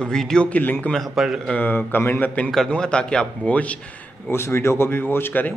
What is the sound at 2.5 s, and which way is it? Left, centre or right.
A man's voice, centre.